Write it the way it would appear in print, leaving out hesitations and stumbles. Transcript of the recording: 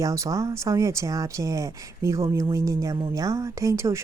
ရောက်စွာဆောင်ရွက်ခြင်းအားဖြင့် မီးခိုးမြူငွေ့ညစ်ညမ်းမှုများထိန်းချုပ်